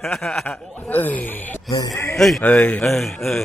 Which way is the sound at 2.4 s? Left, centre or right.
Left.